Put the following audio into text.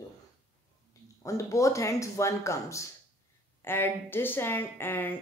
On the both ends one comes, at this end and